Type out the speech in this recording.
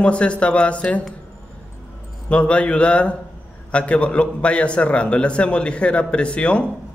Esta base nos va a ayudar a que vaya cerrando. Le hacemos ligera presión.